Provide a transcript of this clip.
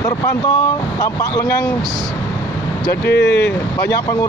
Terpantau tampak lengang, jadi banyak pengurangan.